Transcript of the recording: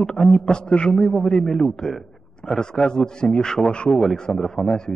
Они постыжены во время лютое. Рассказывают в семье Шалашова Александра Афанасьевича.